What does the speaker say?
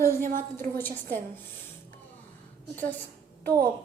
Знімати другу частину. Це стоп.